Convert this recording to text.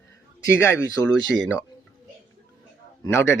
ထိခိုက်ပြီဆိုလို့ရှိရင်တော့နောက်တက်။